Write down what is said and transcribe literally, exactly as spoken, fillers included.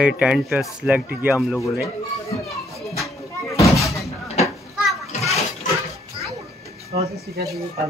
Tent select किया हम लोगों ने।